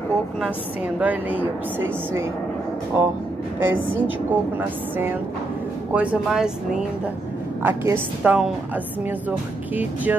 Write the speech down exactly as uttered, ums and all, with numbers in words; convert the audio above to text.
Coco nascendo, olha aí, ó, pra vocês verem. Ó, pezinho de coco nascendo, coisa mais linda. Aqui estão as minhas orquídeas.